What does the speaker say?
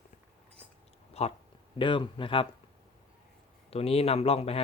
pot เดิมนะครับ ตัวนี้นำร่องไปฮะ